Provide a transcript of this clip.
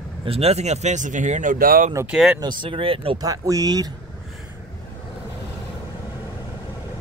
There's nothing offensive in here. No dog, no cat, no cigarette, no pot weed.